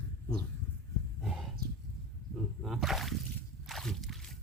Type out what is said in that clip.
นะ